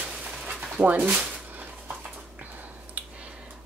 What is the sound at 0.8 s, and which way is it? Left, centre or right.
Speech, right.